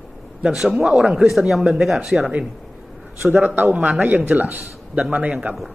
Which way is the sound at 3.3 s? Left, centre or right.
Right.